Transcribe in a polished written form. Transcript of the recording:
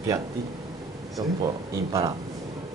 Piatti, dopo impara.